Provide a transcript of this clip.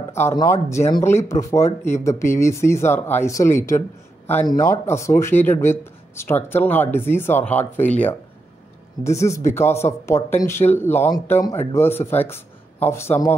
Are not generally preferred if the PVCs are isolated and not associated with structural heart disease or heart failure. This is because of potential long-term adverse effects of some of